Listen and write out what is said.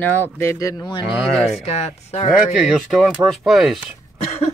Nope, they didn't win either, Scott. Sorry. Matthew, you're still in first place.